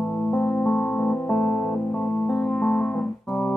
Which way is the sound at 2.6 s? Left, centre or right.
Centre.